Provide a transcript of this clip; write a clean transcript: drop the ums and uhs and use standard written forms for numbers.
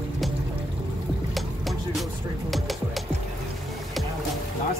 I want you to go straight forward this way. Nice.